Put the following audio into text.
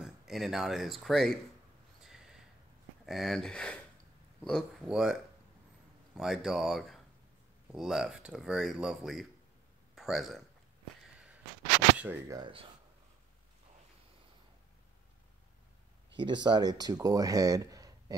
In and out of his crate. And look what my dog left. A very lovely present. Let me show you guys. He decided to go ahead.